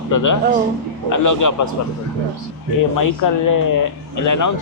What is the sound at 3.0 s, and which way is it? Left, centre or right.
Speech, left.